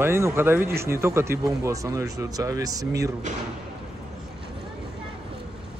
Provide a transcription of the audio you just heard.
Войну, когда видишь, не только ты бомбу остановишь, а весь мир.